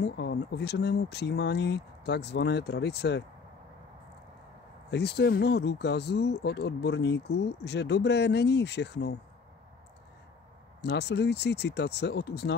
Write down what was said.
A neověřenému přijímání takzvané tradice. Existuje mnoho důkazů od odborníků, že dobré není všechno. Následující citace od uznávaného.